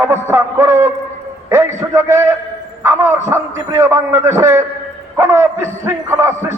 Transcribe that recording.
অবস্থান করুক। এই সুযোগে আমার শান্তিপ্রিয় বাংলাদেশে কোন বিশৃঙ্খলা সৃষ্টি।